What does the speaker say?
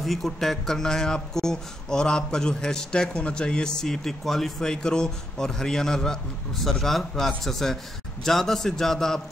को टैग करना है आपको, और आपका जो हैशटैग होना चाहिए CET qualify करो और हरियाणा सरकार राक्षस है। ज़्यादा से ज़्यादा।